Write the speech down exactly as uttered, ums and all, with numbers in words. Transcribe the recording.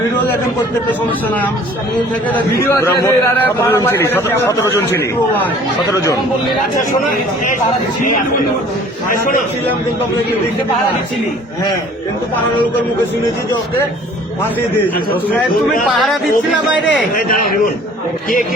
Video দেখেন, প্রত্যেকটা সমস্যা নাই, আমি আমি থেকে থাকি। তোরা মোট সতেরো জন ছিলি, সতেরো জন ছিলি, সতেরো জন। ছিলাম, কিন্তু আমরা এগুলো দেখতে পাচ্ছি। হ্যাঁ, কিন্তু পাড়ার লোকের মুখে শুনেছি যে ওকে ফাঁসিয়ে দিয়েছে। তুমি পাহারা দিচ্ছিলা বাইরে? কে?